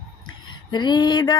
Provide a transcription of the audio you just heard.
হৃদয়।